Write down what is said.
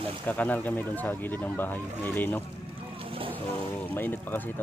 Nagkakanal kami doon sa gilid ng bahay ni Lino. So mainit pa kasi ito.